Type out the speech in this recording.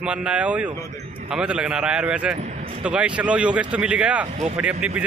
मानना आया हो यो, हमें तो लगना रहा यार वैसे। तो गाइस चलो योगेश तो मिल गया, वो खड़ी अपनी पीछे।